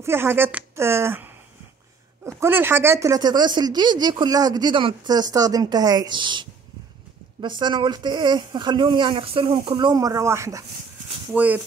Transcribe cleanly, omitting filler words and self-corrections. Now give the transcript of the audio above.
في حاجات، كل الحاجات اللي هتتغسل دي كلها جديدة ما استخدمتهاش، بس أنا قلت إيه اخليهم يعني اغسلهم كلهم مرة واحدة.